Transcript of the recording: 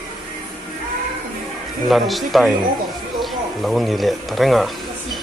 Lunch time lo ni leh ta reng a.